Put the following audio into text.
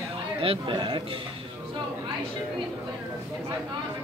And back.